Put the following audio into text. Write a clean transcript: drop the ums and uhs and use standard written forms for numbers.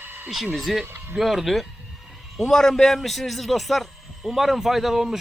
İşimizi gördü. Umarım beğenmişsinizdir dostlar. Umarım faydalı olmuş.